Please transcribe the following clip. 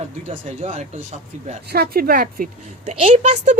দুইটা সাইজ হয়, আরেকটা হচ্ছে 7 feet by 8। 7 feet by 8 fit. তো এই পাঁচ তো।